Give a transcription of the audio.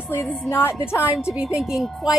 This is not the time to be thinking quite.